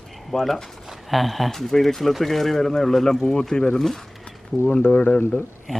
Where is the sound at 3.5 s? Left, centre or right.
Left.